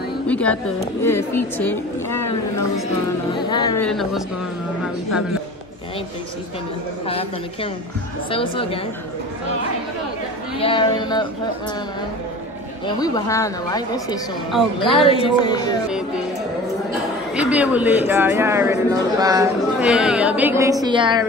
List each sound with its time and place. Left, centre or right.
0.3 s a sound: centre
1.0 s speech: centre
3.3 s speech: centre
7.1 s speech: centre
10.6 s speech: centre
12.8 s speech: centre
17.4 s speech: centre